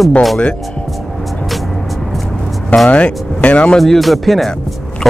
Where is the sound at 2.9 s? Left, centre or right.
Left.